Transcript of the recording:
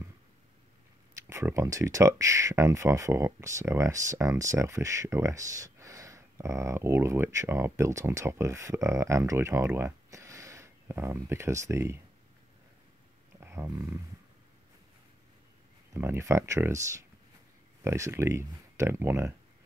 For Ubuntu Touch and FirefoxOS and Sailfish OS, all of which are built on top of Android hardware, because the manufacturers basically don't want to